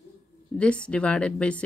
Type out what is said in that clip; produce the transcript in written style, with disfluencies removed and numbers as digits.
This divided by